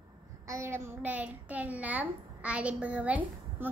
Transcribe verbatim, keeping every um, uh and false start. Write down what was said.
அகர முதல எழுத்தெல்லாம் ஆதிபகவன்.